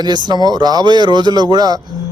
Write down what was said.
చేస్తున్నామో రాబోయే రోజుల్లో కూడా.